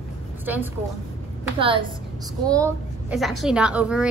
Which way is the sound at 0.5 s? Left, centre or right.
Centre.